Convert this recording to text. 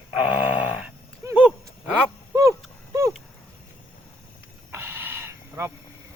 Ah. Sarap. Sarap.